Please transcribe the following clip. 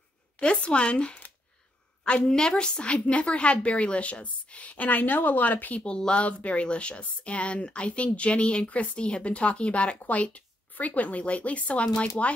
This one, I've never had Berrylicious, and I know a lot of people love Berrylicious, and I think Jenny and Christy have been talking about it quite frequently lately, so I'm like, why